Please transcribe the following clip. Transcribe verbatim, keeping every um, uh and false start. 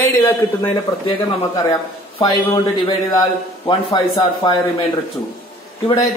ചെയ്താൽ കിട്ടുന്നതിന് പ്രത്യേകം നമുക്കറിയാം. ഫൈവ് കൊണ്ട് ഡിവൈഡ് ചെയ്താൽ one five are five, remainder two. ഇവിടെ.